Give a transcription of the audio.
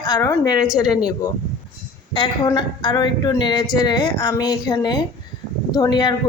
আরও নেড়ে চেড়ে নিব। এখন আরও একটু নেড়ে চেড়ে আমি এখানে ধনিয়ার।